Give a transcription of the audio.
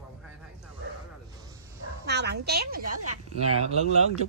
Mau bằng chén rồi gỡ ra. Nè, lớn lớn chút.